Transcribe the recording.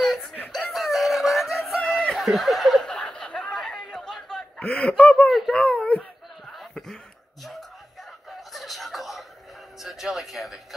This is an emergency! Oh my god! What's a chuckle? It's a jelly candy.